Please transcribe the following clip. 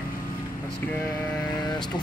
Parce que c'est au